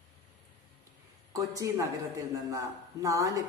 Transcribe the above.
കൊച്ചി നഗരത്തിൽ നിന്ന് 4